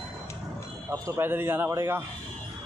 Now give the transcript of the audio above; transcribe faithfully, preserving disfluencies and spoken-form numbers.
अब तो पैदल ही जाना पड़ेगा।